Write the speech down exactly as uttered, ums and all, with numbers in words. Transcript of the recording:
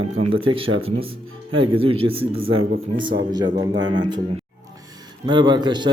Kanalında tek şartımız herkese ücretsiz yıldızname bakımını sağlayacağız. Allah'a emanet olun. Merhaba arkadaşlar.